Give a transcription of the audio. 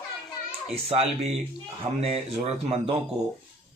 इस साल भी हमने ज़रूरतमंदों को।